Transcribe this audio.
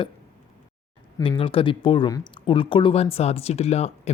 നിങ്ങൾക്കതിപ്പോഴും ഉൾക്കൊള്ളുവാൻ സാധിച്ചിട്ടില്ല.